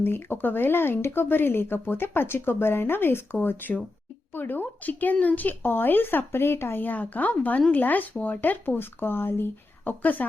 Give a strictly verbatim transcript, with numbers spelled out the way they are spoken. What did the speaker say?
ఒకవేళ ఎండు కొబ్బరి లేకపోతే పచ్చి కొబ్బరి అయినా వేసుకోవచ్చు. ఇప్పుడు చికెన్ నుంచి ఆయిల్ సపరేట్ అయ్యాక one glass water పోసుకోవాలి. ఒక్కసారి.